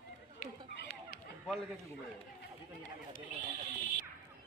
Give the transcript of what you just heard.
Football लेके घूम रहे हो? अभी तो निकालेगा, देख रहे हैं कौन सा।